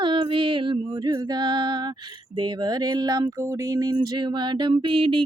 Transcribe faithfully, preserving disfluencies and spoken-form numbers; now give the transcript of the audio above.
வேல் முருகா. தேவரெல்லாம் கூடி நின்று வடம் பிடி.